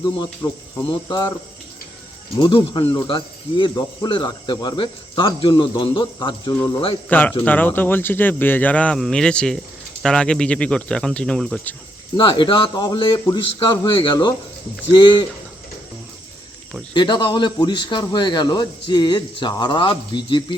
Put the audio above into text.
শুধুমাত্র ক্ষমতার মধুভাণ্ডটা কে দখলে রাখতে পারবে তার জন্য দ্বন্দ্ব, তার জন্য লড়াই, তার জন্য তারাও তো বলছে যে যারা মেরেছে তারা আগে বিজেপি করতো, এখন তৃণমূল করছে। না, এটা তাহলে পরিষ্কার হয়ে গেল যে যারা বিজেপি।